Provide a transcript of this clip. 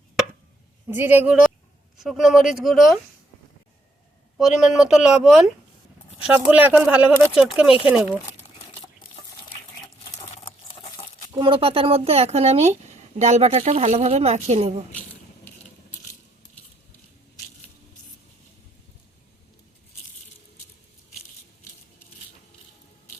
জিরে গুঁড়ো, শুকনো মরিচ গুঁড়ো, পরিমাণ মতো লবণ। সবগুলো এখন ভালোভাবে চটকে মেখে নেব। কুমড়ো পাতার মধ্যে এখন আমি ডাল বাটাটা ভালোভাবে মাখিয়ে নেব।